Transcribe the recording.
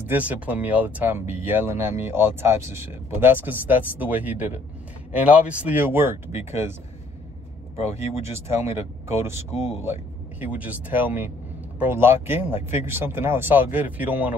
Discipline me all the time, be yelling at me, all types of shit. But that's because that's the way he did it. And obviously it worked because, bro, he would just tell me to go to school. Like, he would just tell me, bro, lock in, like, figure something out. It's all good if you don't want to.